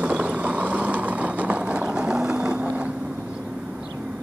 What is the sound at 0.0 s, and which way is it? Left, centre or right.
Vehicle, right.